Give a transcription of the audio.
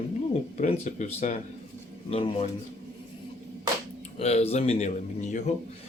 Ну, в принципі, все нормально. Замінили мені його.